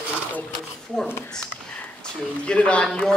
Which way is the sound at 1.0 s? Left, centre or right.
Left.